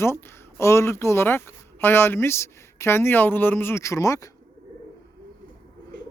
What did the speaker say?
Ağırlıklı olarak hayalimiz kendi yavrularımızı uçurmak.